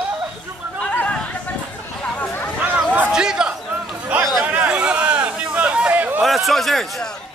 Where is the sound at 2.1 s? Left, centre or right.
Centre.